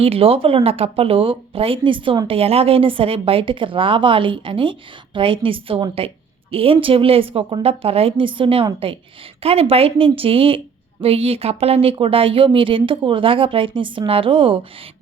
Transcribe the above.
ఈ లోపల ఉన్న కప్పలు ప్రయత్నిస్తూ ఉంటాయి, ఎలాగైనా సరే బయటకు రావాలి అని ప్రయత్నిస్తూ ఉంటాయి. ఏం చెవులు వేసుకోకుండా ప్రయత్నిస్తూనే ఉంటాయి. కానీ బయట నుంచి ఈ కప్పలన్నీ కూడా, అయ్యో మీరు ఎందుకు వృధాగా ప్రయత్నిస్తున్నారు?